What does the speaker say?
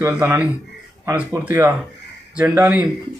వెళ్తానని మనస్ఫూర్తిగా జెండాని.